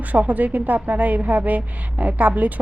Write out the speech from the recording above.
সহজেই কিন্তু আপনারা এভাবে কাবলি।